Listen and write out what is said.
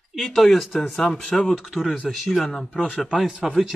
I to jest ten sam przewód, który zasila nam, proszę Państwa,